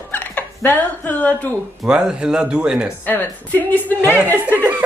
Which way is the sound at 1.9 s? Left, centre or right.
Centre.